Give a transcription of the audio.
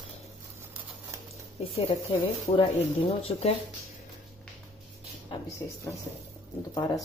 इसे रखे हुए पूरा एक दिन हो चुका है। अब इसे इस तरह से दोबारा।